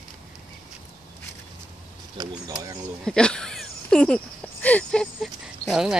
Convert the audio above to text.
Cho quân đội ăn luôn. Còn này.